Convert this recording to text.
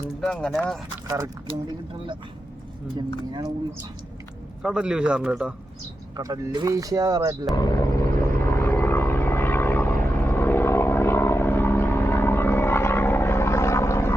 അങ്ങനെ കറിക്കും കൂടി കിട്ടില്ല. ചെമ്മീനാണ് കൂടുതൽ. കടലിൽ വീശാറുണ്ട് കേട്ടോ. കടലിൽ വീശിയാറായിട്ടില്ല.